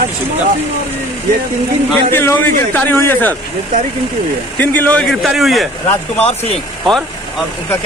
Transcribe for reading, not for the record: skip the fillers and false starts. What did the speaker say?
ये किन किन लोगों की गिरफ्तारी हुई है सर? गिरफ्तारी किन की हुई है? किन किन लोगों की गिरफ्तारी हुई है? राजकुमार सिंह और उनका।